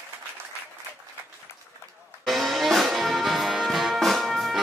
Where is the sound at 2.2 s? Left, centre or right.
Centre.